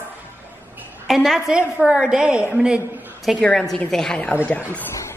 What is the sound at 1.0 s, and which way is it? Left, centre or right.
Speech, centre.